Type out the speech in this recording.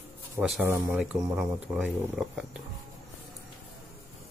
Wassalamualaikum warahmatullahi wabarakatuh.